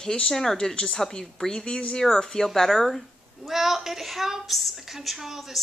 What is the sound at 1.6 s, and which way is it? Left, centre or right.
Speech, left.